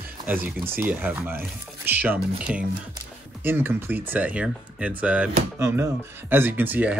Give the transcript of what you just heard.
As you can see, I have my Shaman King incomplete set here. It's, oh no. As you can see, I